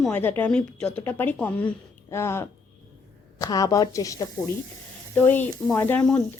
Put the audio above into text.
ময়দাটা আমি যতটা পারি কম খাওয়ার চেষ্টা করি। তো এই ময়দার মধ্যে।